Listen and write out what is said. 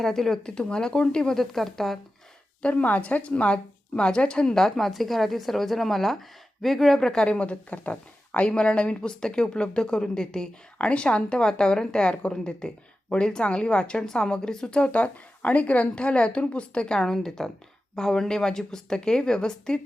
घरातील व्यक्ती तुम्हाला कोणती मदत करतात? तर माझ्या छंदात माझे घरातील सर्वजण मला वेगवेगळ्या प्रकारे मदत करतात. आई मला नवीन पुस्तके उपलब्ध करून देते आणि शांत वातावरण तयार करून देते. वडील चांगली वाचन सामग्री सुचवतात आणि ग्रंथालयातून पुस्तके आणून देतात. भावंडे माझी पुस्तके व्यवस्थित.